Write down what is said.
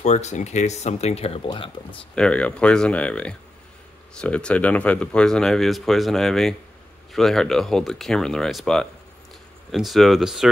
Works in case something terrible happens. There we go, poison ivy. So it's identified the poison ivy as poison ivy. It's really hard to hold the camera in the right spot. And so the